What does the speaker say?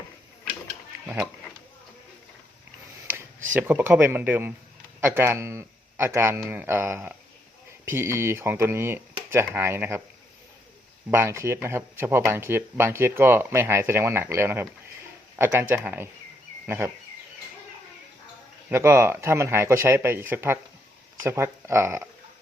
นะครับ เสียบเข้าไปเหมือนเดิม อาการ PE ของตัวนี้จะหายนะครับ บางเคสนะครับ เฉพาะบางเคส บางเคสก็ไม่หายแสดงว่าหนักแล้วนะครับ อาการจะหายนะครับ แล้วก็ถ้ามันหายก็ใช้ไปอีกสักพัก สักพัก